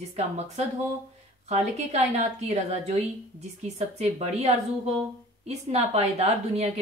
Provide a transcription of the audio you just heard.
जिसका मकसद हो खालिक़ कायनात की रज़ाजोई, जिसकी सबसे बड़ी आरज़ू हो इस नापायदार दुनिया के।